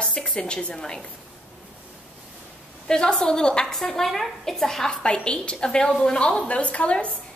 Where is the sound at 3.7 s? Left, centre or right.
Centre.